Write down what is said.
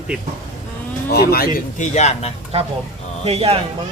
ติด อ๋อหมายถึงที่ย่างนะ ครับผม อ๋อ ที่ย่างมัน